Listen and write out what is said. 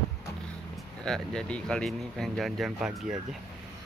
Ya, jadi kali ini pengen jalan-jalan pagi aja.